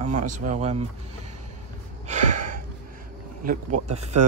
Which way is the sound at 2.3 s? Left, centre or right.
Right.